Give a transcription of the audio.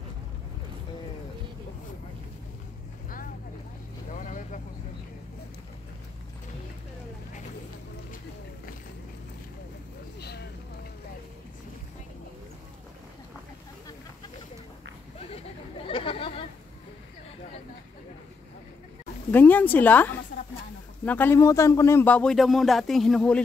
Ganyan sila. Nakalimutan ko na yung baboy damo dating hinuhuli.